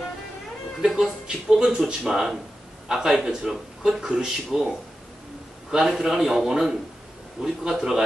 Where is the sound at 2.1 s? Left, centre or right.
Centre.